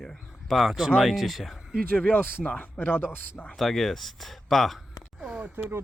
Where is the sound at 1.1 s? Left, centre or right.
Centre.